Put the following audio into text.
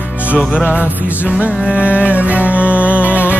ζωγραφισμένο.